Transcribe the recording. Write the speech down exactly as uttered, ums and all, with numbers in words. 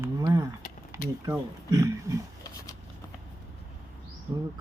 มาได้เก้า ศูนย์